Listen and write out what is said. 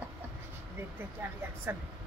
देखते हैं क्या रिएक्शन है।